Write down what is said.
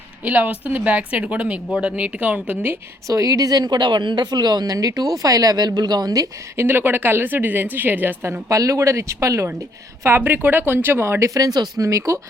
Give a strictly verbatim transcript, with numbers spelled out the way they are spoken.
ఇలా వస్తుంది. Back side కూడా మీకు బోర్డర్ నీట్గా ఉంటుంది. సో ఈ డిజైన్ కూడా వండర్ఫుల్గా ఉందండి. టూ ఫైవ్ అవైలబుల్గా ఉంది. ఇందులో కూడా colours, designs share చేస్తాను. పళ్ళు కూడా రిచ్ పళ్ళు అండి. ఫ్యాబ్రిక్ కూడా కొంచెం డిఫరెన్స్ వస్తుంది మీకు.